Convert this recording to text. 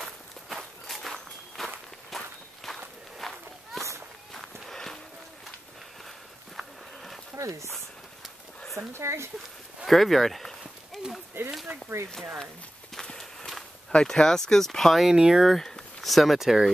What are these? Cemetery? Graveyard. It is a graveyard. Itasca's Pioneer Cemetery.